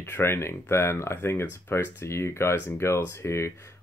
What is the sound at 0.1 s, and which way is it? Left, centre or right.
Speech, left.